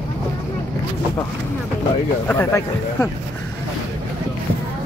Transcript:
Oh. No, you go. Okay, thank you.